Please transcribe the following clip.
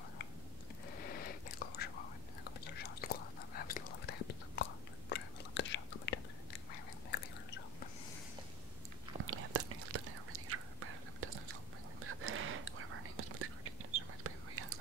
Yeah, I absolutely love the episode. I love the shop. My favorite shop. We have the new the whatever her name is, but.